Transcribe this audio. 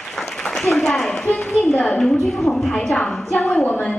现在，尊敬的卢军宏台长将为我们。